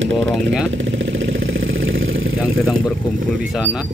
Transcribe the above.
Borongnya yang sedang berkumpul di sana.